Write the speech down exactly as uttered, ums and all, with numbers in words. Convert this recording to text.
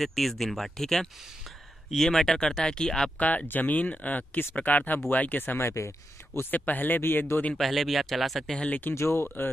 तीस दिन बाद, ठीक है। ये मैटर करता है कि आपका ज़मीन किस प्रकार था बुआई के समय पे। उससे पहले भी एक दो दिन पहले भी आप चला सकते हैं, लेकिन जो।